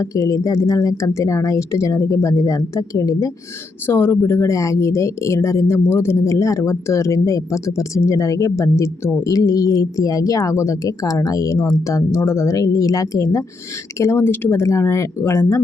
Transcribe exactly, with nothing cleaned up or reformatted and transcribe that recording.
ಕೇಳಿದ್ದೆ, ಹದಿನಾಲ್ಕನೇ ಕಂತಿನ ಹಣ ಎಷ್ಟು ಜನರಿಗೆ ಬಂದಿದೆ ಅಂತ ಕೇಳಿದ್ದೆ. ಸೊ ಅವರು ಬಿಡುಗಡೆ ಆಗಿದೆ, ಎರಡರಿಂದ ಮೂರು ದಿನದಲ್ಲೇ ಅರವತ್ತರಿಂದ ಎಪ್ಪತ್ತು ಪರ್ಸೆಂಟ್ ಜನರಿಗೆ ಬಂದಿತ್ತು. ಇಲ್ಲಿ ಈ ರೀತಿಯಾಗಿ ಆಗೋದಕ್ಕೆ ಕಾರಣ ಏನು ಅಂತ ನೋಡೋದಾದರೆ, ಇಲ್ಲಿ ಇಲಾಖೆಯಿಂದ ಕೆಲವೊಂದಿಷ್ಟು ಬದಲಾವಣೆಗಳನ್ನು.